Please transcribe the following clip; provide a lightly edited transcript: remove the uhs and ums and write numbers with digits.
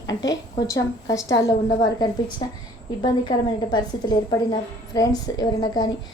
అంటే కొంచెం కష్టాల్లో ఉన్నవారు కనిపించిన, ఇబ్బందికరమైన పరిస్థితులు ఏర్పడిన ఫ్రెండ్స్ ఎవరైనా కానీ.